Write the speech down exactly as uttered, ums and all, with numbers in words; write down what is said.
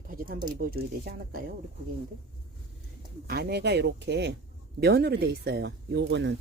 바지도 한번 입어줘야 되지 않을까요? 우리 고객님들? 안에가 이렇게 면으로 돼 있어요. 요거는.